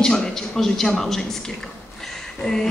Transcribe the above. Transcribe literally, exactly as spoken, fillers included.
Dziesięciolecie pożycia małżeńskiego.